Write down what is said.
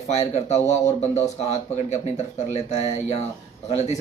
Fire करता हुआ और बंदा उसका हाथ पकड़ के अपनी तरफ कर लेता है, या गलती से।